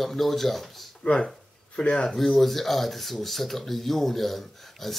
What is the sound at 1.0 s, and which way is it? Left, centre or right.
Speech, centre.